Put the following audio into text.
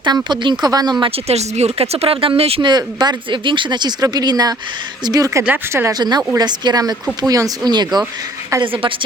Tam podlinkowaną macie też zbiórkę. Co prawda myśmy bardzo większy nacisk robili na zbiórkę dla pszczelarzy, na ule wspieramy, kupując u niego, ale zobaczcie.